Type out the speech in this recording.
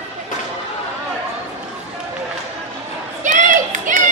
Skate! Skate!